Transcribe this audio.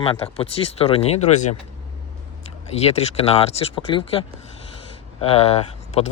Моментах по цій стороні, друзі, є трішки на арці шпаклівки. По